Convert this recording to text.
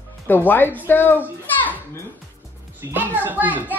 The wipes though? So you need something to